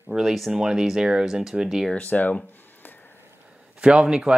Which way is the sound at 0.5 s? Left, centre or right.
Centre.